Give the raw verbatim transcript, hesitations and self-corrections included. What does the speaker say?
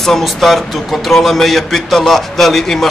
Sam u startu, kontrola me je pitala da li ima.